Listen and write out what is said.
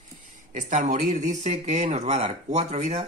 Esta al morir dice que nos va a dar 4 vidas.